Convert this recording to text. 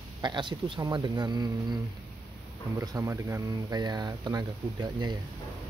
PS itu sama dengan, hampir sama dengan kayak tenaga kudanya ya.